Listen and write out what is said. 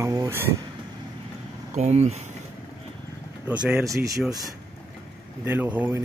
Vamos con los ejercicios de los jóvenes.